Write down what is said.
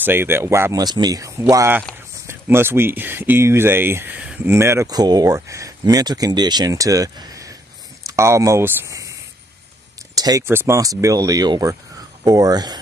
Say that why must we use a medical or mental condition to almost take responsibility or